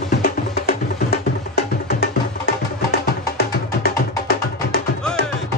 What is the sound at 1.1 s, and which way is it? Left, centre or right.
Music, left.